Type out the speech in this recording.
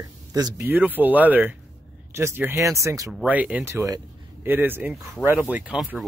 This beautiful leather, just your hand sinks right into it. It is incredibly comfortable.